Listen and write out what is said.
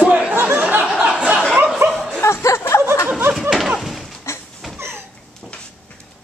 Quit.